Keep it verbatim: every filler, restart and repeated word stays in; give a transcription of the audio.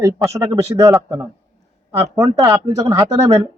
এই পাঁচশো টাকা বেশি দেওয়া লাগতো না। আর ফোনটা আপনি যখন হাতে নেবেন।